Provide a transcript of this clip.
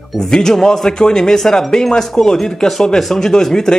O vídeo mostra que o anime será bem mais colorido que a sua versão de 2003.